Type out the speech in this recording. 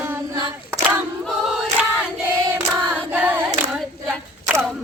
തമ്പുരാന്റെ മകനൊറ്റ.